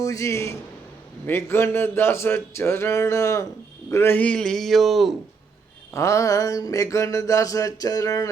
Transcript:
મેઘનદાસ ચરણ ગ્રહી લિયો. હા, મેઘનદાસ ચરણ.